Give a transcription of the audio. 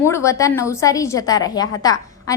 મૂળ વતન નવસારી જતા રહ્યા હતા.